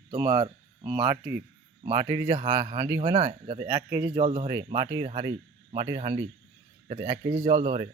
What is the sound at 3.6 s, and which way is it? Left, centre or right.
Speech, centre.